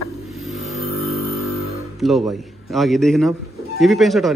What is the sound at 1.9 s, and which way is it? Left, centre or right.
A man's voice, centre.